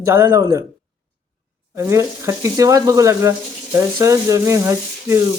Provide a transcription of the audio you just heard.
जाळं लावलं आणि हत्तीची वाट बघू लागला. तसं दोन्ही हत्ती.